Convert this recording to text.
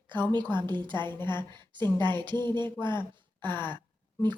เขามีความดีใจนะคะ สิ่งใดที่เรียกว่า มี